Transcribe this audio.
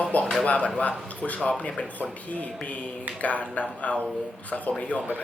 บอกได้ว่าเหมือนว่าครุชชอฟเนี่ยเป็นคนที่มีการนำเอาสังคมนิยมไป